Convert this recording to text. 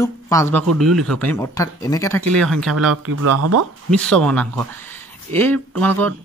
5 ভাগৰ 2ও লিখিব পাৰিম। অৰ্থাৎ এনেকৈ থাকিলে এই সংখ্যাবিলাকক কি বোলা হ'ব? মিশ্ৰ ভগ্নাংশ। এই তোমালোকৰ।